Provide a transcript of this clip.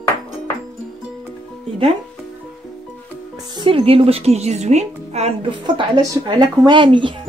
إذا السر ديالو باش كيجي زوين غنقفط على كمامي.